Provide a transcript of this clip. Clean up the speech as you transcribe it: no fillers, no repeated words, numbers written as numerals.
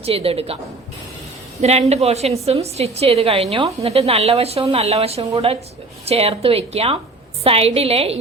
ചെയ്തെടുക്കാം. ഇത് രണ്ട് പോർഷൻസും സ്റ്റിച്ച് ചെയ്ത് കഴിഞ്ഞു. എന്നിട്ട് നല്ല വശവും നല്ല വശവും കൂടെ ചേർത്ത് വെക്കുക. സൈഡിലെ